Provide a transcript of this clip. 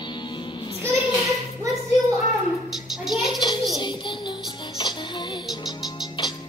Scooby, let's do a dance routine.